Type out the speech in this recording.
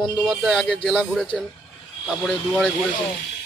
বন্দ্যোপাধ্যায় আগে জেলা ঘুরেছেন, তারপরে দুয়ারে ঘুরেছেন।